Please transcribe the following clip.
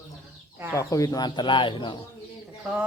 เพราะโควิดมันอันตรายพี่น้อง ขอ